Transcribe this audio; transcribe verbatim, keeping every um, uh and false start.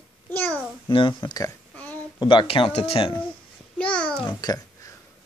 No. No? Okay. What about count to ten? No. Okay.